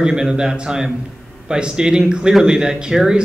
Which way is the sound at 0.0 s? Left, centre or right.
Centre.